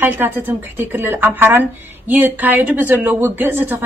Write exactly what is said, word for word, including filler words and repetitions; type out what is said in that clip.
ሓይልታት ትምክሕቲ ክልል ኣምሓራን ይካየዱ ብዘሎ ውግእ።